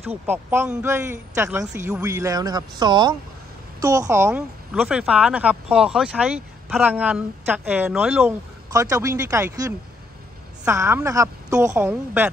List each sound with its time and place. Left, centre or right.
0.1 s speech: centre